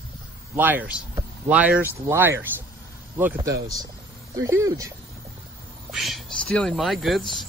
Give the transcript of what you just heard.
Liars. Liars, liars. Look at those. They're huge. Stealing my goods.